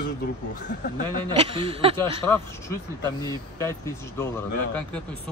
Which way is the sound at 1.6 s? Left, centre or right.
Centre.